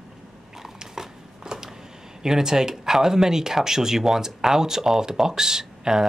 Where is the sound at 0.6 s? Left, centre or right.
Centre.